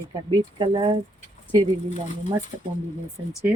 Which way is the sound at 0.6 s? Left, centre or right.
Right.